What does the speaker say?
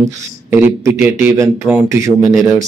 repetitive and prone to human errors.